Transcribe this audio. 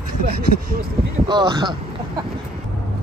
Oh.